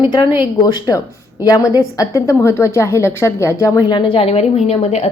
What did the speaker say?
मित्रांनो, एक गोष्ट यामध्ये अत्यंत महत्त्वाची आहे, लक्षात घ्या. ज्या महिलांना जानेवारी महिन्यामध्ये